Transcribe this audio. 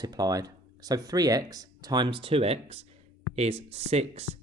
Multiplied. So 3x times 2x is 6.